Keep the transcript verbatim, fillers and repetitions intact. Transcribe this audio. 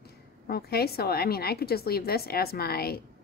Okay, so I mean, I could just leave this as my